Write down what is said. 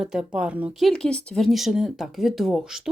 Парну кількість, верніше, не так, від двох штук.